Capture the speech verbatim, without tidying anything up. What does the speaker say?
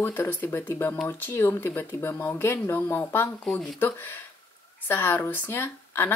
Terus tiba-tiba mau cium, tiba-tiba mau gendong, mau pangku gitu, seharusnya anak.